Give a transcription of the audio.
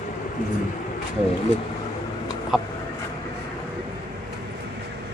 โอ้ลูก พับ